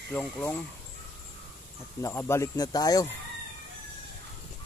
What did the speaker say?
Klong-klong. At nakabalik na tayo.